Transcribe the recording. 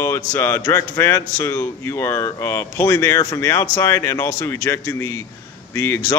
It's a direct vent, so you are pulling the air from the outside and also ejecting the exhaust.